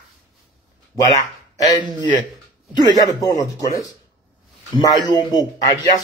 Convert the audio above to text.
Voilà, elle y est. Tous les gars de Port-Gentil connaissent. Mayombo, alias